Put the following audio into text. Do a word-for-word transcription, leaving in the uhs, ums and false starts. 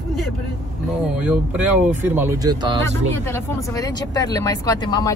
Funebre. Nu, eu preiau firma lui Geta. Da, dă mie telefonul să vedem ce perle mai scoate mama.